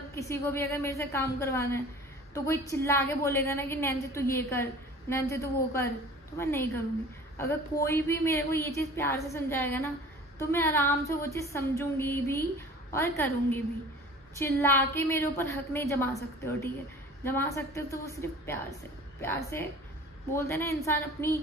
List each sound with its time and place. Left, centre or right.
0.1 s a woman's voice: centre